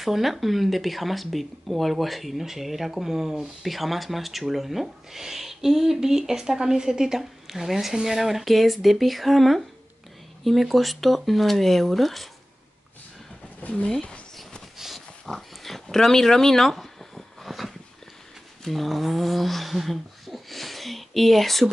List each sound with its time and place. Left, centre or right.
0.0 s speech: centre
13.6 s speech: left
15.0 s a sound: centre
18.6 s speech: centre